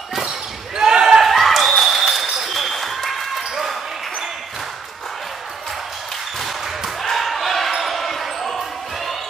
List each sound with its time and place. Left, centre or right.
0.7 s basketball bounce: right
1.2 s a sound: centre
7.0 s slam: centre
7.8 s basketball bounce: centre